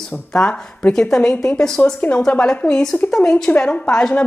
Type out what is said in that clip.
tá? Porque também tem pessoas que não trabalham com isso, que também tiveram página.